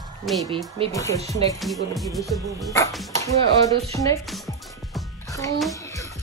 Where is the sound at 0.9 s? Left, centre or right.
Centre.